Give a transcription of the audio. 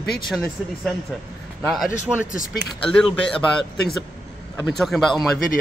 Beach and the city centre. Now, I just wanted to speak a little bit about things that I've been talking about on my video.